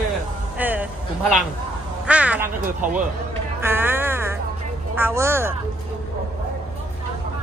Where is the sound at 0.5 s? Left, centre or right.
Centre.